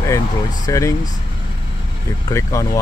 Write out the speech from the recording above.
Android settings. You click on